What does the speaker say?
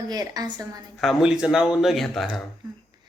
वगैरे असं म्हणायचं. हा, मुलीचं नाव न घेता. हा.